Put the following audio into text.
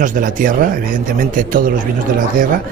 De la tierra, evidentemente todos los vinos de la tierra.